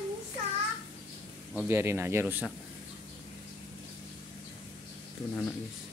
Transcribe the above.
Rusak. Oh, biarin aja rusak. Tuh Nana guys.